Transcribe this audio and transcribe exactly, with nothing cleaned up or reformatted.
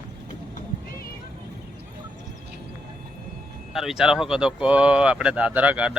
વિચારો હો કદો કો આપણે દાદરા ગાર્ડન.